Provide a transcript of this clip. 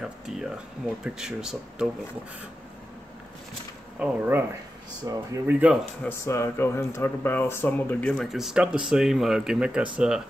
Have the more pictures of Dovenwolf. Alright, so here we go. Let's go ahead and talk about some of the gimmick. It's got the same gimmick as